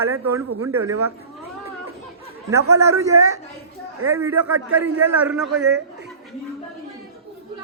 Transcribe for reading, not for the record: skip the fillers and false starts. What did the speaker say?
आले, तोंड फुगून ठेवले बघ. नको लारू जे, हे व्हिडिओ कट करीन जे, लारू नको जे.